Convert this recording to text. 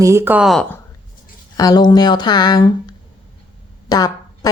นี้ก็ ลงแนวทาง ดับ